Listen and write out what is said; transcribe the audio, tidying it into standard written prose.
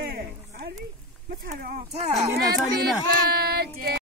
Happy birthday.